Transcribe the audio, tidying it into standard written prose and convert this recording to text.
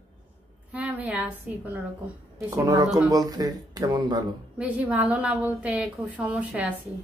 হ্যাঁ ভাইয়া, আছি কোন রকম। কোন রকম বলতে কেমন ভালো? বেশি ভালো না বলতে খুব সমস্যায় আছি।